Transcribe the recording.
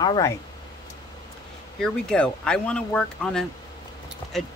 All right, here we go. I want to work on a